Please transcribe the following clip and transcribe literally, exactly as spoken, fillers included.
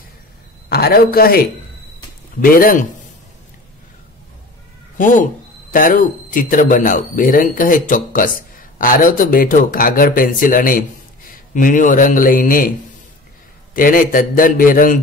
આરવ કહે, બેરંગ, હું તારું ચિત્ર બનાવું. બેરંગ કહે, ચોક્કસ. આરવ તો બેઠો કાગળ, પેન્સિલ અને મીણીયો રંગ લઈને. તેણે તદ્દન બેરંગ.